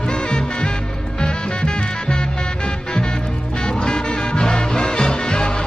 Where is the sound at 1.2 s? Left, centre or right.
Left.